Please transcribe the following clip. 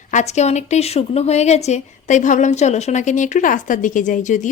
আজকে অনেকটাই শুকনো হয়ে গেছে, তাই ভাবলাম চলো সোনাকে নিয়ে একটু রাস্তার দিকে যাই। যদিও।